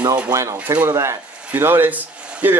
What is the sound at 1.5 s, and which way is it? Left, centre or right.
Speech, right.